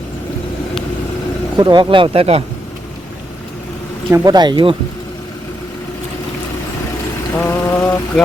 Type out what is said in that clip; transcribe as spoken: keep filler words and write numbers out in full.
ຂຸດອອກແລ້ວ แต่ก็ยังบ่ได้อยู่เออเกือบ.